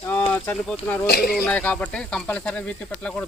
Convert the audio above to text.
చనిపోతున్న రోజులు ఉన్నాయి. కాబట్టి కంపల్సరీ వీటి పట్ల కూడా.